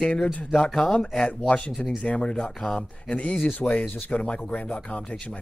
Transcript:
Standard.com, at WashingtonExaminer.com. And the easiest way is just go to michaelgraham.com, takes you to my